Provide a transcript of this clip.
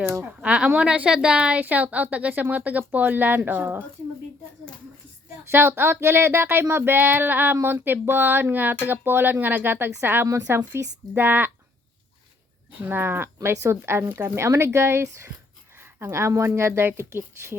Ah, amo na siya, day. Shout out taga sa mga taga Poland, oh. Shout out si Mabida, salamat isda. Shout out galeda kay Mabel Montebon nga taga Poland nga nagatag sa amon sang fisda na may sudan kami. Amo na, guys. Ang amon nga dirty kitchen.